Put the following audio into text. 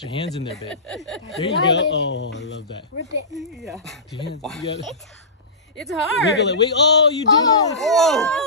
Your hands in there, babe. There you go. Oh, I love that. Rip it. Yeah. Your hands, you got it. It's hard. Wiggle it. Wait. Oh, you did it. Oh.